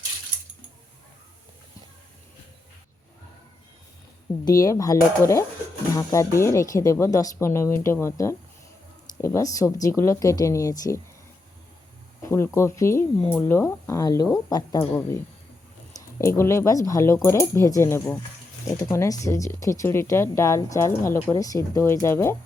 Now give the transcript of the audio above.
দিয়ে ভালো করে ঢাকা দিয়ে রেখে দেবো 10-15 মিনিটের মতন। এবার সবজিগুলো কেটে নিয়েছি, ফুলকপি, মূলো, আলু, পাতাকপি। এগুলো এবার ভালো করে ভেজে নেব। ততক্ষণে খিচুড়িটা ডাল চাল ভালো করে সিদ্ধ হয়ে যাবে।